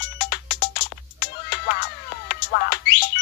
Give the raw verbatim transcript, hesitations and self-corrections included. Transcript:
Wow. Wow.